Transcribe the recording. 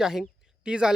आहे ती झाली.